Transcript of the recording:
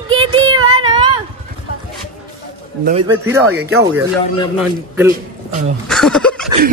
नवीद भाई फिर आ गया, क्या हो गया? यार मैं अपना।